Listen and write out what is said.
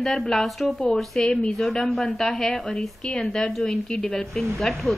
अंदर ब्लास्टोपोर से मीजोडर्म बनता है और इसके अंदर जो इनकी डेवलपिंग गट होती।